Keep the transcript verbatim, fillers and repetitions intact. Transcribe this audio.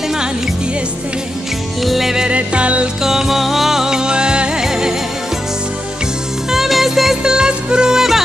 Se manifieste, le veré tal como es. A veces las pruebas.